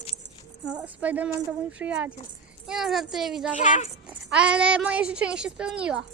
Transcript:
No, Spiderman to mój przyjaciel. Nie no, żartuję, widzowie. Ale moje życzenie się spełniło.